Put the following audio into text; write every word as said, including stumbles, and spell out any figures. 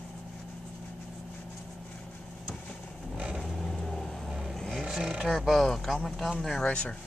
Easy, Turbo. Calm it down there, racer.